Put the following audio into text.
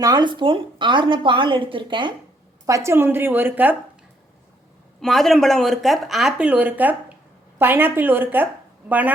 4 spoon ஆறுன பால் எடுத்திருக்கேன். பச்சை முந்திரி 1 கப், மாதுளம்பழம் 1 cup, apple 1 cup, pineapple 1 cup,